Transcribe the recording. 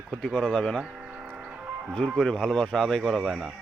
ক্ষতি করা যাবে না, জোর করে ভালোবাসা আদায় করা যায় না।